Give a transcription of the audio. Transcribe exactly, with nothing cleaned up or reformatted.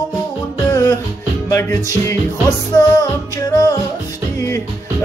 مونده، مگه چی خواستم که رفتی؟